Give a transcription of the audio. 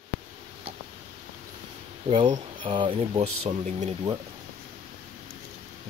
Well, ini Bose SoundLink Mini 2.